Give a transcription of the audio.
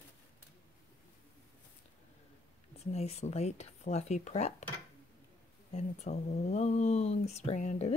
It's a nice, light, fluffy prep. And it's a long strand of